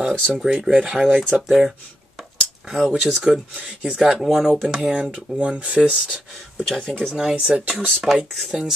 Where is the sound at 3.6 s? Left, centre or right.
Centre.